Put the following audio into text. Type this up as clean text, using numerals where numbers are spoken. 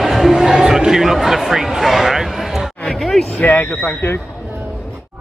So we're queuing up for the freak show now. Hey guys. Yeah, good, thank you.